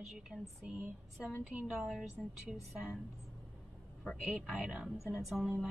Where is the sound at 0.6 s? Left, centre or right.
Right.